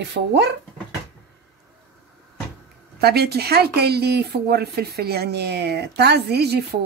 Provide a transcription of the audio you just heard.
يفور. طبيعة الحال كاين اللي يفور الفلفل يعني طازج.